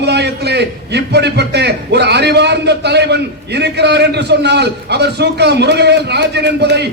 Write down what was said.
சமுதாயத்திலே இப்படிப்பட்ட ஒரு அறிவார்ந்த தலைவன் இருக்கிறார் என்று சொன்னால் அவர் சூக்கா முருகவேல் ராஜன் என்பதை.